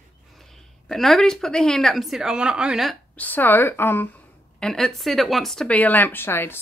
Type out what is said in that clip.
But nobody's put their hand up and said, I want to own it. So, and it said it wants to be a lampshade.